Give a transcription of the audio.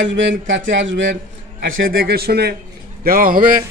আসবেন, কাছে আসবেন, আসে দেখে শুনে দেওয়া হবে।